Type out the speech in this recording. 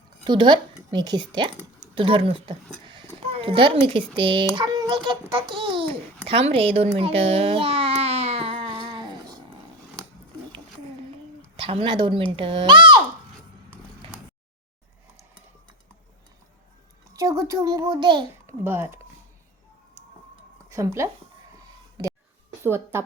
तू धर, मी खिसते हा. तू धर नुसतं, तू धर, मी खिसते. थांब रे 2 मिनटं. थांब ना 2 मिनटं. चुगू थुंबू दे. बर, संपलं. सो आत्ता.